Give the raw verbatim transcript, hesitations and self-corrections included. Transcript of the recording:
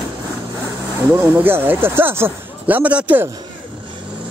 הוא, לא, הוא נוגע, ראית? סע, סע. למה אתה עוצר?